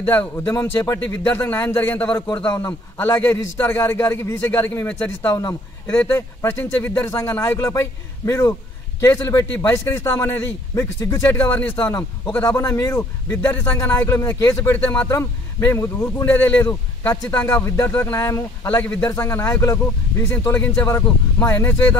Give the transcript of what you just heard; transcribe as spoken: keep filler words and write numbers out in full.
ఉద్యమం చేపట్టి విద్యార్థులకు న్యాయం జరిగేంత వరకు కోరుతా ఉన్నాం. అలాగే రిజిస్ట్రార్ గారి గారికి, వీసీ గారికి మేము హెచ్చరిస్తా ఉన్నాం. ఏదైతే ప్రశ్నించే విద్యార్థి సంఘ నాయకులపై మీరు కేసులు పెట్టి బహిష్కరిస్తామనేది మీకు సిగ్గుచేటుగా వర్ణిస్తా ఉన్నాం. ఒక దబన మీరు విద్యార్థి సంఘ నాయకుల మీద కేసు పెడితే మాత్రం మేము ఊరుకుండేదే లేదు. ఖచ్చితంగా విద్యార్థులకు న్యాయము, అలాగే విద్యార్థి సంఘ నాయకులకు వీసీని తొలగించే వరకు మా ఎన్ఎస్ఏ.